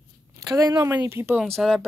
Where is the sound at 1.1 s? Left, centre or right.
Right.